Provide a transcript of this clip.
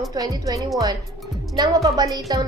2021 nang mapabalitang